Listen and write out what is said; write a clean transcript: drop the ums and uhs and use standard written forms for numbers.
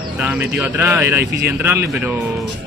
Estaba metido atrás, era difícil entrarle, pero